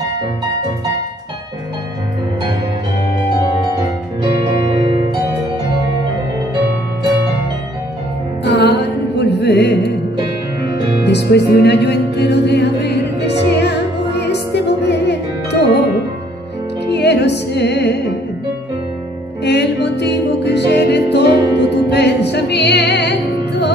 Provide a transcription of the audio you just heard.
Al volver, después de un año entero de haber deseado este momento, quiero ser el motivo que llene todo tu pensamiento.